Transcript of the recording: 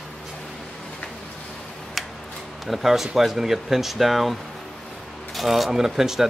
And the power supply is going to get pinched down. I'm going to pinch that